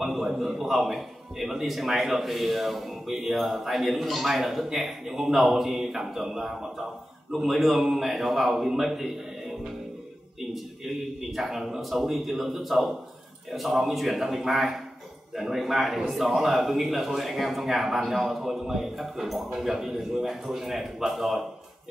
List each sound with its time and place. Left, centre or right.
0.0 s a man's voice: centre
11.1 s a man's voice: centre